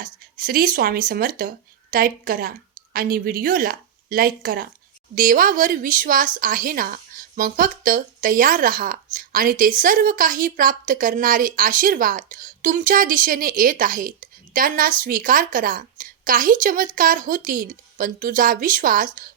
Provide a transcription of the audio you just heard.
Shri Swami Samarth type करा आणि व्हिडिओला लाईक करा. देवावर विश्वास आहे ना? मग फक्त तयार राहा आणि ते सर्व काही प्राप्त करणारे आशीर्वाद तुमच्या दिशेने येत आहेत, त्यांना स्वीकार करा. काही चमत्कार होतील, पण तुझा विश्वास.